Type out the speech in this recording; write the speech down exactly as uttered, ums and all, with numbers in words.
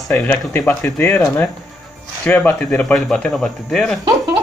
Já que não tem batedeira, né? Se tiver batedeira, pode bater na batedeira?